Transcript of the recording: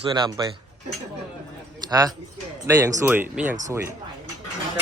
ช่วยนำไป ฮะ ได้หยังซุย มีหยังซุย